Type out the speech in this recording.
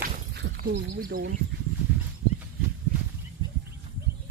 โอ้โหไม่โดน